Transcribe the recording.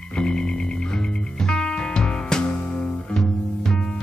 (no speech)